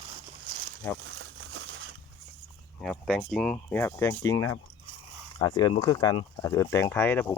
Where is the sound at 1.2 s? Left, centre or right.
Right.